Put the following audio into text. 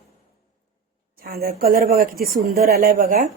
छान कलर बघा किती सुंदर आलाय बघा.